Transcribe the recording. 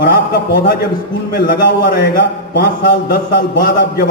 और आपका पौधा जब स्कूल में लगा हुआ रहेगा, 5 साल 10 साल बाद आप जब